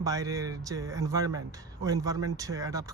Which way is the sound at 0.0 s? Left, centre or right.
Centre.